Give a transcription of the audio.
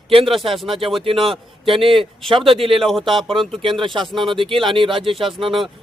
केंद्र शासनाच्या वतीनं त्यांनी शब्द दिलेला होता, परंतु केंद्र शासनानं देखील आणि राज्य शासनानं.